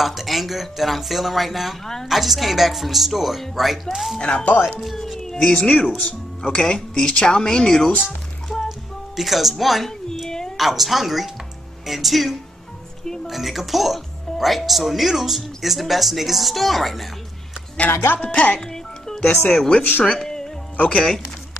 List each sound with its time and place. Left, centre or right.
0.0 s speech: centre
4.2 s speech: left
4.7 s speech: centre
5.6 s speech: left
8.6 s music: centre
10.6 s speech: centre
18.2 s speech: left
18.6 s music: centre
19.3 s speech: centre
19.8 s speech: left
20.1 s speech: centre
20.7 s speech: left